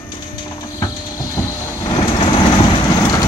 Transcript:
(no speech)